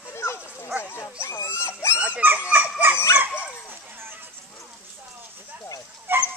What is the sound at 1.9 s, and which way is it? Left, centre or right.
Dog, right.